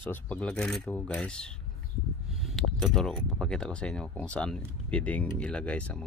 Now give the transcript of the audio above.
So sa paglagay nito guys, tuturo ko, papakita ko sa inyo kung saan pwedeng ilagay sa mga.